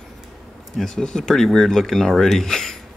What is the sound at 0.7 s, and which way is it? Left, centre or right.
Speech, centre.